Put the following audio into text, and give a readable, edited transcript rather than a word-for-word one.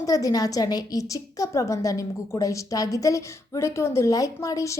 ದಿನಾಚರಣೆ ಈ ಚಿಕ್ಕ ಪ್ರಬಂಧ ನಿಮಗೂ ಕೂಡ ಇಷ್ಟ ಆಗಿದ್ದಲ್ಲಿ ವಿಡಿಯೋಕ್ಕೆ ಒಂದು ಲೈಕ್ ಮಾಡಿ.